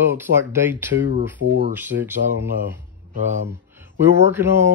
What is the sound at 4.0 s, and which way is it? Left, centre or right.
Speech, centre.